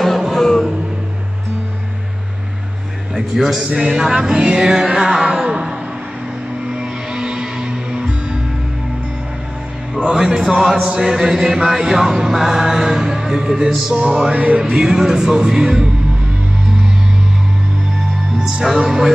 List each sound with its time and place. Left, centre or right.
0.3 s music: centre
3.2 s a man's voice: centre
3.7 s mantra: right
5.3 s a sound: centre
6.7 s music: centre
10.0 s music: centre
10.4 s mantra: centre
14.3 s music: right
14.6 s mantra: centre
18.4 s mantra: centre